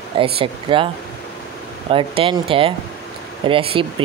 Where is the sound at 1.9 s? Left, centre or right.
Right.